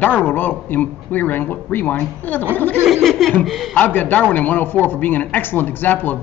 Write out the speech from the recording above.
Darwin in rewind. I've got Darwin in 104 for being an excellent example of